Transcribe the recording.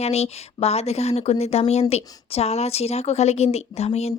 అని బాధగా అనుకుంది దమయంతి. చాలా చిరాకు కలిగింది దమయంతి.